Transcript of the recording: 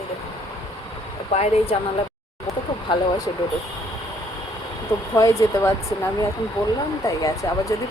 বাইরে এই জানালা খুব ভালোবাসে ডোডো, তো ভয়ে যেতে পারছে না। আমি এখন বললাম তাই গেছে। আবার যদি